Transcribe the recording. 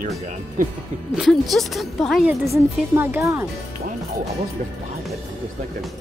Your gun. Just don't buy it. Doesn't fit my gun. Well, no, I wasn't going to buy it. I'm just thinking.